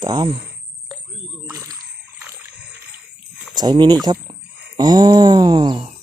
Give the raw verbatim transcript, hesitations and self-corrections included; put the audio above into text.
ตาม ไซส์มินิครับ อ้าว